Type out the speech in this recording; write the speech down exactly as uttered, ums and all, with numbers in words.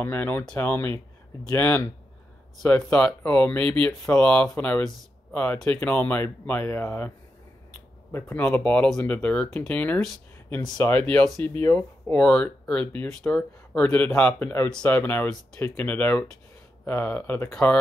Man, don't tell me again. So I thought, oh, maybe it fell off when I was uh, taking all my, my uh, like putting all the bottles into their containers inside the L C B O or, or the beer store, or did it happen outside when I was taking it out, uh, out of the car?